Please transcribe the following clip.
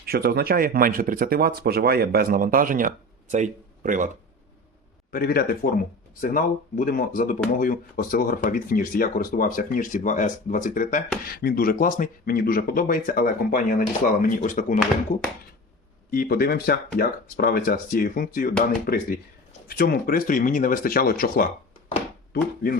Що це означає? Менше 30 Вт споживає без навантаження цей прилад. Перевіряти форму сигналу будемо за допомогою осцилографа від FNIRSI. Я користувався FNIRSI 2S23T. Він дуже класний, мені дуже подобається, але компанія надіслала мені ось таку новинку. І подивимося, як справиться з цією функцією даний пристрій. В цьому пристрої мені не вистачало чохла. Тут він